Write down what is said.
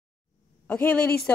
Okay, ladies, so